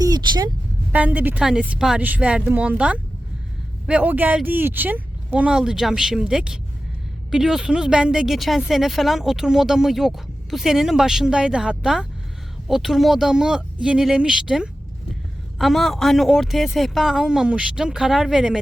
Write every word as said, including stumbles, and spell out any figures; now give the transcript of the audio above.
İçin ben de bir tane sipariş verdim ondan. Ve o geldiği için onu alacağım şimdik. Biliyorsunuz ben de geçen sene falan oturma odamı yok. Bu senenin başındaydı hatta. Oturma odamı yenilemiştim. Ama hani ortaya sehpa almamıştım. Karar veremedim.